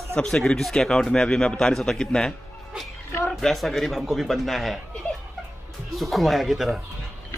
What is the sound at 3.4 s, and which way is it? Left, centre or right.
A man's voice, centre.